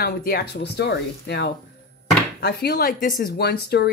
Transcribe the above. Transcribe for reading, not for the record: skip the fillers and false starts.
On with the actual story. Now, I feel like this is one story.